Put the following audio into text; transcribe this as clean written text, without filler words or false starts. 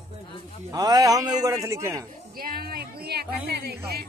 हाँ, हम एगो ग्रंथ लिखे हैं।